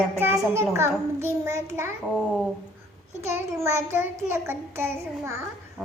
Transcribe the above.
बऱ्यापैकी संपलं होतं. हो.